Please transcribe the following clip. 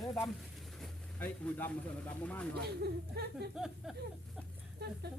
ดำ ไอ้กูดำมาเถอะดำมากๆเลย